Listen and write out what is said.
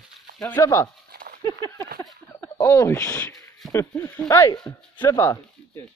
Come Siffa! Holy shit. Hey! Siffa!